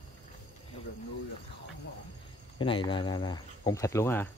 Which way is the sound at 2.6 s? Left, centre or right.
Centre.